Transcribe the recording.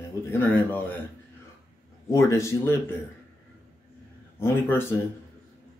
With the internet and all that. Or that she lived there. Only person.